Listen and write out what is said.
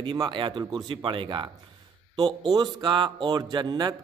करीमा आयतुल कुर्सी पढ़ेगा तो उसका और जन्नत।